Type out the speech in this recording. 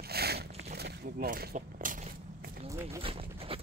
Nyt nosto. No niin.